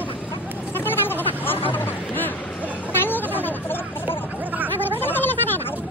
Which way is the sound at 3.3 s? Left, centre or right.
Left.